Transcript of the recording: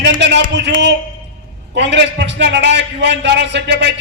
અભિનંદન આપું છું. કોંગ્રેસ પક્ષના લડાયક યુવાન ધારાસભ્ય ભાઈ.